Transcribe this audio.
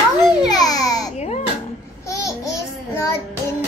Toilet. Yeah. He is not in.